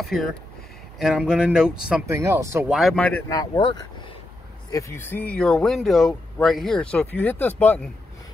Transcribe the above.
Here, and I'm going to note something else. So why might it not work? If you see your window right here, so if you hit this button,